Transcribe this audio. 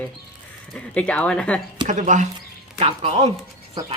เด็กจะเอาอะนะ คาตบากลับกองสต